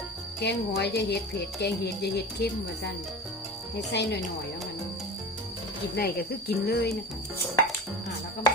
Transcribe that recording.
แกงหอยจะเฮ็ดเผ็ดแกงเห็ดจะเฮ็ดเข้มว่าซั่น ให้ใส่หน่อยๆแล้วกันเนาะ กินได้ก็คือกินเลยนะคะ แล้วก็มา